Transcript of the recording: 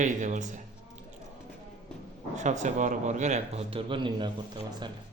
এই যে বলছে সবচেয়ে বড় বর্গের এক বাহুর দৈর্ঘ্য নির্ণয় করতে বলছে।